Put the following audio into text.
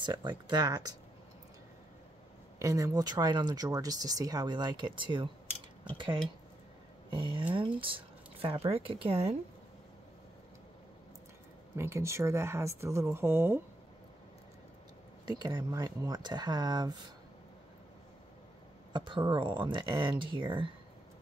Sit like that. And then we'll try it on the drawer just to see how we like it too. Okay. And fabric again. Making sure that has the little hole. Thinking I might want to have a pearl on the end here.